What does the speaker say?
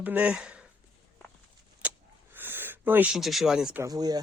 No i silniczek się ładnie sprawuje.